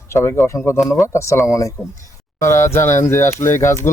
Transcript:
সবাইকে অসংখ্য ধন্যবাদ। আসসালামু আলাইকুম। আপনারা জানেন যে আসলে এই গাছগুলো।